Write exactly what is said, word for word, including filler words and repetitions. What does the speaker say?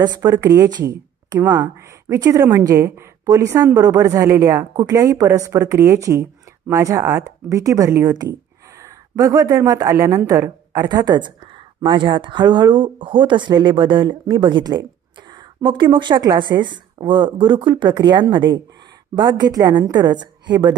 परस्पर क्रियेची किंवा विचित्र म्हणजे पोलिसांबरोबर झालेल्या कुठल्याही परस्पर क्रियेची माझ्या आत भीती भरली होती. भगवत धर्मात आल्यानंतर अर्थातच माझ्यात हळूहळू होत असलेले बदल मी बघितले. मुक्तिमोक्षा क्लासेस व गुरुकुल प्रक्रियांमध्ये भाग घेतल्यानंतरच हे बदल.